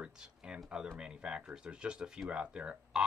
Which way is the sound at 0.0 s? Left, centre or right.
Centre.